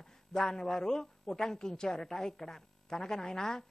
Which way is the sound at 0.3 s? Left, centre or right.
Centre.